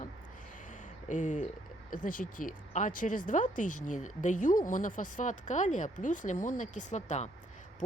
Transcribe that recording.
Значить, а через 2 тижні даю монофосфат калія плюс лимонна кислота.